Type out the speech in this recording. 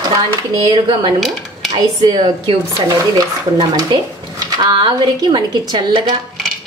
దానికి నేరుగా మనము ఐస్ క్యూబ్స్ అనేది వేసుకున్నామంటే ఆ ఆవిరికి మనకి చల్లగా.